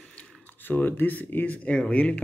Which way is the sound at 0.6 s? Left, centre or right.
Left.